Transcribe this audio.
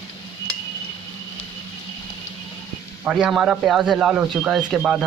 और ये हमारा प्याज है लाल हो चुका है। इसके बाद।